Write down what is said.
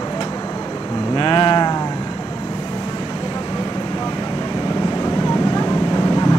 Nah.